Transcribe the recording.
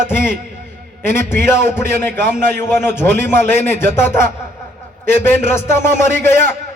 એની પીડા ઉપડી અને ગામના યુવાનો ઝોલીમાં લઈને જતા હતા. એ બેન રસ્તામાં મરી ગયા.